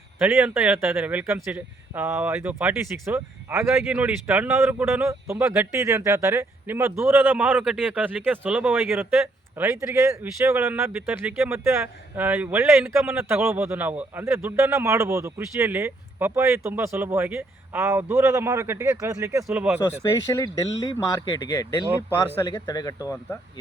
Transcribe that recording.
ತಳಿ ಅಂತ ಹೇಳ್ತಾ ಇದ್ದಾರೆ. Welcome city ಇದು 46. ಹಾಗಾಗಿ ನೋಡಿ, ಇಷ್ಟು ಹಣ್ಣಾದರೂ ಕೂಡ ತುಂಬ ಗಟ್ಟಿ ಇದೆ ಅಂತ ಹೇಳ್ತಾರೆ. ನಿಮ್ಮ ದೂರದ ಮಾರುಕಟ್ಟೆಗೆ ಕಳಿಸ್ಲಿಕ್ಕೆ ಸುಲಭವಾಗಿರುತ್ತೆ. ರೈತರಿಗೆ ವಿಷಯಗಳನ್ನು ಬಿತ್ತರಿಸಲಿಕ್ಕೆ ಮತ್ತು ಒಳ್ಳೆ ಇನ್ಕಮನ್ನು ತಗೊಳ್ಬೋದು ನಾವು, ಅಂದರೆ ದುಡ್ಡನ್ನು ಮಾಡ್ಬೋದು ಕೃಷಿಯಲ್ಲಿ. ಪಪ್ಪಾಯಿ ತುಂಬ ಸುಲಭವಾಗಿ ಆ ದೂರದ ಮಾರುಕಟ್ಟೆಗೆ ಕಳಿಸ್ಲಿಕ್ಕೆ ಸುಲಭ ಸೊ ಆಗುತ್ತೆ. ಸ್ಪೆಷಲಿ ಡೆಲ್ಲಿ ಮಾರ್ಕೆಟ್ಗೆ, ಡೆಲ್ಲಿ ಪಾರ್ಸಲ್ಗೆ ತಡೆಗಟ್ಟುವಂತ.